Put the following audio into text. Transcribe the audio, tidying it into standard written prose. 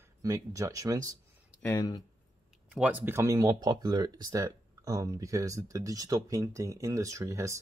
make judgments. And what's becoming more popular is that because the digital painting industry has